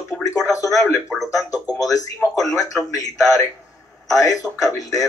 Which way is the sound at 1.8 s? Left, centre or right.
Left.